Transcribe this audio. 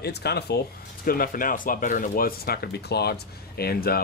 It's kind of full. It's good enough for now. It's a lot better than it was. It's not going to be clogged, and